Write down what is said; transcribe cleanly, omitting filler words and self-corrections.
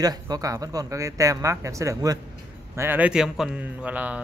Đây có cả vẫn còn các cái tem mác em sẽ để nguyên. Đấy, ở đây thì em còn gọi là.